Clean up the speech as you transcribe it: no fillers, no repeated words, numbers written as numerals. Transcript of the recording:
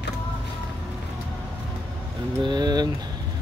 And then